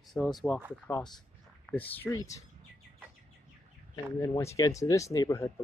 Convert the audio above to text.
So let's walk across the street. And then once you get into this neighborhood